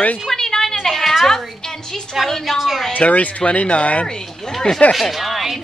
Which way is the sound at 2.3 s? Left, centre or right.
Centre.